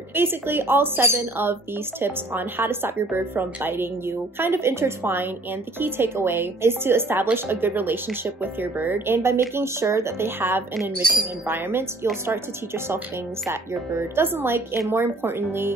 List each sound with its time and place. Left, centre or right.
0.1 s a woman's voice: right